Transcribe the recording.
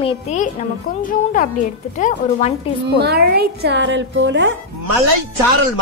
மேத்தி நம்ம கொஞ்சோண்டு அப்படி எடுத்துட்டு ஒரு 1 டீஸ்பூன் மழைச்சாரல் போல. மலை சாரல்.